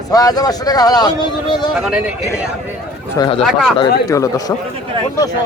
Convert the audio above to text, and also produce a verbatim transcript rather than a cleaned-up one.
ছয় হাজার পাঁচশো টাকা হলো। ছয় হাজার পাঁচশো টাকা বিক্রি হলো দর্শক।